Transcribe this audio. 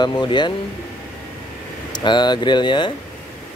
Kemudian grillnya.